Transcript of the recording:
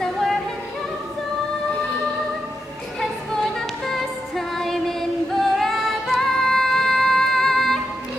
Somewhere in that song, as for the first time in forever.